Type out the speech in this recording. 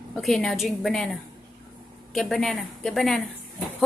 Okay, now drink banana. Get banana. Get banana.